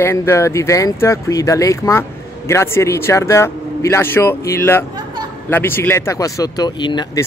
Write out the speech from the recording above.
End event qui da l'EICMA. Grazie Richard, vi lascio la bicicletta qua sotto in descrizione.